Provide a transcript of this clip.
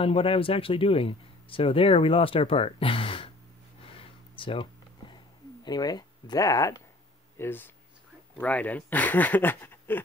On what I was actually doing. So there we lost our part. So anyway, that is Raiden.